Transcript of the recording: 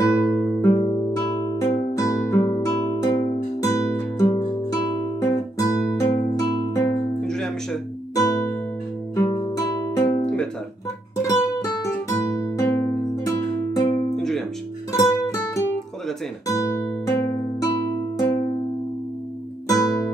اینجوری هم می‌شه، این بهتر. اینجوری هم می‌شه. خود قطعه اینه.